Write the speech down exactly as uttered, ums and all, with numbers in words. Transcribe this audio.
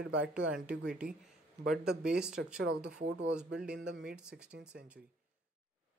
Back to antiquity, but the base structure of the fort was built in the mid sixteenth century.